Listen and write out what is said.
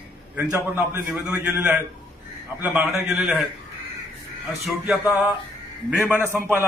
यांच्यापर्यंत आपले निवेदन गेलेले आहेत, आपल्या मागण्या गेलेल्या आहेत आणि शेवटी आता मे महिना संपायला.